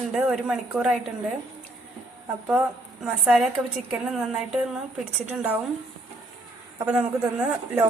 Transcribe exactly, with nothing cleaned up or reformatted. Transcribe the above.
ഒരു മണിക്കൂറായിട്ടുണ്ട്. അപ്പോൾ മസാലയൊക്കെ ചിക്കനിൽ നന്നായിട്ട് ഒന്ന് പിടിച്ചിട്ടുണ്ടാവും. അപ്പോൾ നമുക്കിതൊന്ന് ലോ.